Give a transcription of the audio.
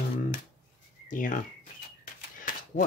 Yeah.